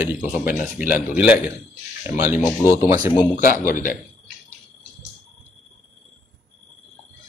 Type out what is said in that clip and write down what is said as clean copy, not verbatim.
Jadi 0.69 tu relax je. MA50 tu masih membuka, kau relax.